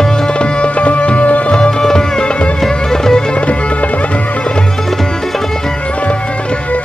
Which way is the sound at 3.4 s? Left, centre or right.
Left.